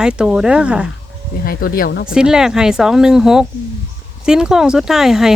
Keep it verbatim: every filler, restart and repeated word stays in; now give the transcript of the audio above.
ายโตเด้อค่ะ สิให้ตัวเดียวเนาะ สินแรกให้สองหนึ่งหก สินโค้งสุดท้ายให้